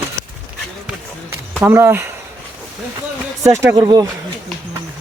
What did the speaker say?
আমরা চেষ্টা করব।